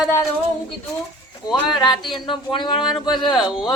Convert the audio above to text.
દાદા, હું કીધું ઓય રાતે એમનો પોણી વાળવાનું પછી. ઓવે.